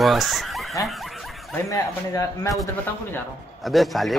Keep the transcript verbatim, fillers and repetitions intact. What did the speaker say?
हैं भाई मैं अपने जा, मैं उधर बताऊँ क्यों नहीं जा रहा हूँ? अबे साले।